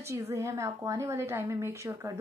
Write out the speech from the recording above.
चीज़ें हैं मैं आपको आने वाले टाइम में मेक श्योर कर दूँ।